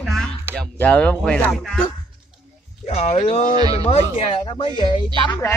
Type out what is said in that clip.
Giờ nó quay lại. Trời ơi, mày mới về, tao mới về tắm rồi.